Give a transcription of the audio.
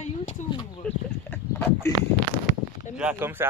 YouTube. Jack, come say.